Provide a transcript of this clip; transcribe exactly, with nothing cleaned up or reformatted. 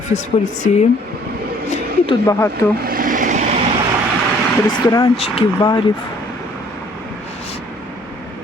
Офіс поліції. І тут багато ресторанчиків, барів.